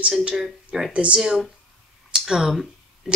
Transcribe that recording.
Center or at the zoo.